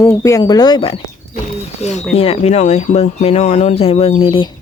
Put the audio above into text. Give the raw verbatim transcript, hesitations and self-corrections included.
มุงเปียงไปเลยบัด เปียงไป นี่แหละพี่น้องเอ้ยเบิ่งแม่น้องอนนท์ใส่เบิ่งนี่ดิ